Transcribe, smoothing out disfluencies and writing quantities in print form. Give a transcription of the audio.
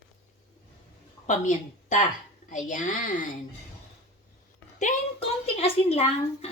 Paminta. Ayan. Then, konting asin lang.